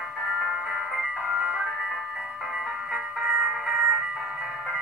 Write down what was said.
(no speech)